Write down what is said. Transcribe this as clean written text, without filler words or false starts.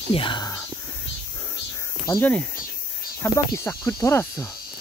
이야, 완전히 한 바퀴 싹 돌았어.